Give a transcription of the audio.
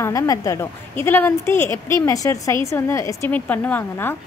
மெத்தடும். இதில் வந்துட்டு எப்படி மெஷர் சைஸ் வந்து எஸ்டிமேட் பண்ணுவாங்கன்னா,